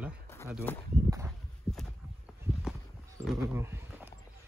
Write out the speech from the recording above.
ಅದು. ಸೊ.